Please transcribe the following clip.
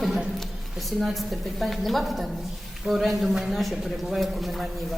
Питань. 18 питання. Нема питань? Про оренду майна, що перебуває в комунальній власності.